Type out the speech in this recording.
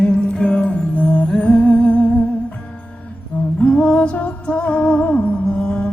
힘겨운 날에 넘어졌던.